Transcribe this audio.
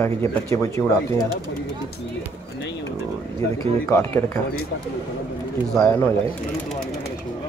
कि ये बच्चे बच्चे उड़ाते हैं। तो ये देखिए, ये काट के रखा है कि ज़ाया ना हो जाए।